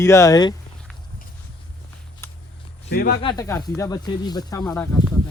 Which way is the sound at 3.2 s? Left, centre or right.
Centre.